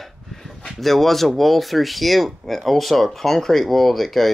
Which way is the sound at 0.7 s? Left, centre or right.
Centre.